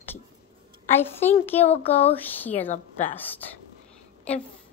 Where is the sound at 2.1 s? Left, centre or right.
Centre.